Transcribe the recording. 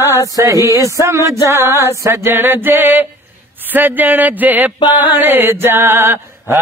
صحيح سمجهان سڄڻ جي پاڙي جا.